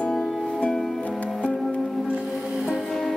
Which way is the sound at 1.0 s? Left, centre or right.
Left.